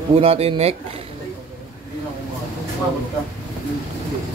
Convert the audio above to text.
Po natin neck.